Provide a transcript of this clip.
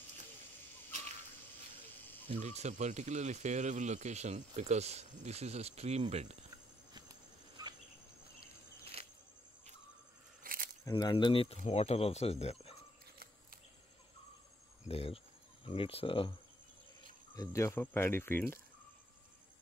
And it's a particularly favorable location because this is a stream bed. And underneath water also is there. And it's a edge of a paddy field.